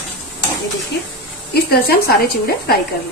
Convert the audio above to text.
ये देखिए, इस तरह से हम सारे चिवड़े फ्राई कर लें।